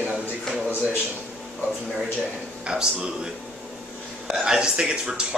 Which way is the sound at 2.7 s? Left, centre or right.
Centre.